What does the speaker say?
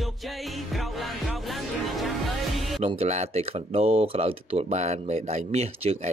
ក្នុងកីឡាតេក្វាន់ដូ ក្រោយទទួលបានមេដាយមាសជើងឯក។